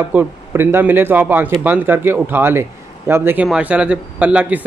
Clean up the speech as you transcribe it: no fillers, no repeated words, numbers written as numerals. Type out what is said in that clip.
आपको परिंदा मिले तो आप आंखें बंद करके उठा लें। या आप देखें माशाल्लाह से पल्ला किस।